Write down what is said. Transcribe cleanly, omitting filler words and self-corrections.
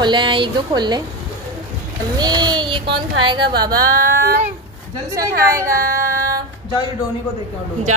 खोले हैं, एक दो खोल ले। अम्मी ये कौन खाएगा बाबा? जल्दी खाएगा। जाइए डोनी को देके आओ।